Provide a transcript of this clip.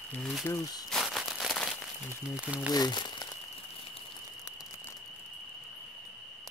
There he goes. He's making away.